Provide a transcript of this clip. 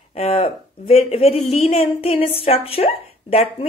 Very, very lean and thin structure. That means